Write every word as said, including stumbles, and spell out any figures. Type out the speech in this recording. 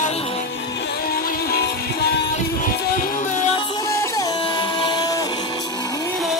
全部集めて。君の。